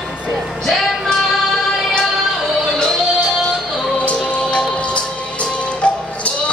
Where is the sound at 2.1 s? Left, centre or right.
Centre.